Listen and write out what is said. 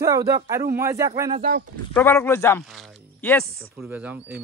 দিয়ক। আৰু মই যে একলাই নাযাওঁ, প্ৰবালক লৈ যাম। য়েছ। ফুৰিব যাম। এই।